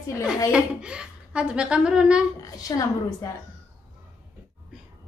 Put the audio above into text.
Haye. Hadda meeqa maroona? Shana mareysaa.